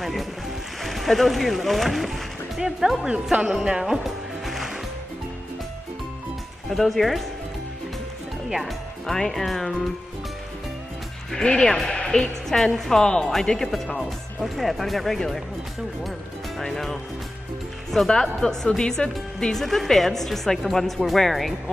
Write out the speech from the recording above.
Are those your little ones? They have belt loops on them now. Are those yours? So, yeah. I am medium, 8 to 10 tall. I did get the talls. Okay, I thought I got regular. Oh, it's so warm. I know. So these are the bibs, just like the ones we're wearing.